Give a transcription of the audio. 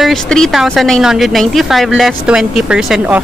3,995 less 20% off.